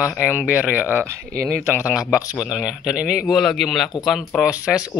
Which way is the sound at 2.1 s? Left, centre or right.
Centre.